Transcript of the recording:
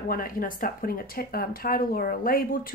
Want to, you know, start putting a title or a label to